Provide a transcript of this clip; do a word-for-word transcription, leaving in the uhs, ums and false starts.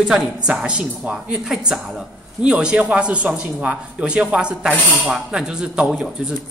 叫你杂性花，因为太杂了。你有些花是双性花，有些花是单性花，那你就是都有，就是。